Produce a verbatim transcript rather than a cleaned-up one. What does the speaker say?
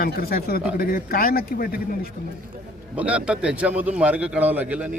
जानकर साहेब सुद्धा तिकडे गेले. काय नक्की बैठकीत निष्पन्न झालं? बघा, आता त्याच्यामधून मार्ग काढावा लागेल आणि.